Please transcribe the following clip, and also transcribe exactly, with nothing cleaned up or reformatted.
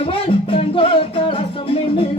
தங்கோ கலசம்.